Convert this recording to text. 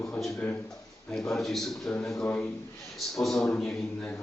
Choćby najbardziej subtelnego i z pozoru niewinnego.